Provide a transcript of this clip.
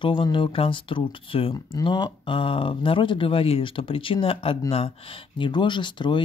Конструкцию. Но в народе говорили, что причина одна – негоже строить.